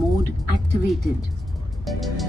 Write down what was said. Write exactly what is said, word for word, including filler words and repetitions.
Mode activated.